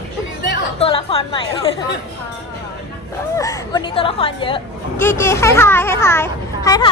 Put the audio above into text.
ตัวละครใหม่ วันนี้ตัวละครเยอะ กีกีให้ทายให้ทายให้ทาย.